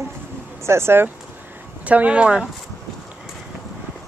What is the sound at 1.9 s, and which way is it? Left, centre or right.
Speech, right.